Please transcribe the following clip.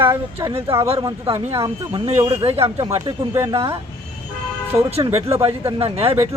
चॅनलचा आभार मानतो आम्ही. आमचं म्हणणं एवढंच आहे की आमच्या माटे कुटुंबियांना संरक्षण भेटलं पाहिजे, त्यांना न्याय भेटला.